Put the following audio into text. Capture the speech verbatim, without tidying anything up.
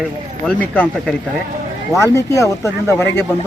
ವಾಲ್ಮೀಕ ಅಂತ ಕರೀತಾರೆ. ವಾಲ್ಮೀಕಿಯ ಹುತ್ತದಿಂದ ಹೊರಗೆ ಬಂದು.